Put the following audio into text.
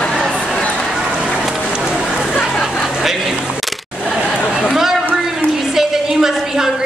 Thank you. Marooned, you say that you must be hungry.